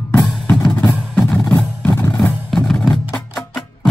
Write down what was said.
(no speech)